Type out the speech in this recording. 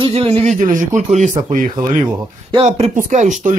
Жителі не виділи, що кілько ліса поїхало лівого. Я припускаю, що.